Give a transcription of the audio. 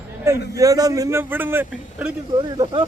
എടാ നിന്നെ വിടുന്ന എനിക്ക് സോറി.